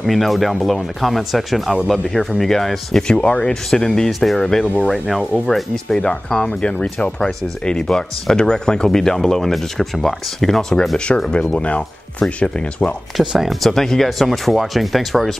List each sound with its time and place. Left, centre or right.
0.0 s speech: centre
11.5 s speech: left
13.2 s speech: centre
13.6 s speech: centre